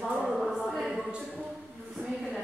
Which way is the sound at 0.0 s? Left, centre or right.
Centre.